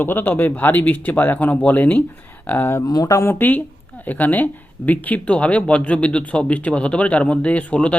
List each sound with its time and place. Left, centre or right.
0.0 s speech: left
2.8 s speech: left
3.2 s speech: left